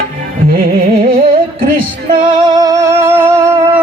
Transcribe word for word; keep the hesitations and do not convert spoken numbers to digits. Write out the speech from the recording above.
Hey Krishna.